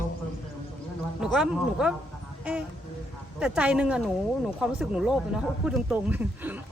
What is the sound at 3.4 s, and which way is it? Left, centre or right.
A woman's voice, centre.